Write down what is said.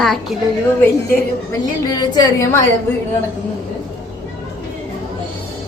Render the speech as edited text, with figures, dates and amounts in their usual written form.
ബാക്കിലൊരു വലിയൊരു ചെറിയ മഴ വീട് കിടക്കുന്നുണ്ട്.